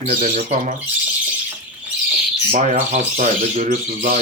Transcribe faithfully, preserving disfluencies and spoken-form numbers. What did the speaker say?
Bir neden yok ama bayağı hastaydı. Görüyorsunuz daha.